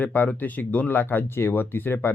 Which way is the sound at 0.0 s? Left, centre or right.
Left.